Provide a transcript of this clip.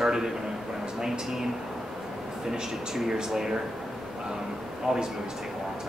Started it when I was 19, finished it 2 years later. All these movies take a long time.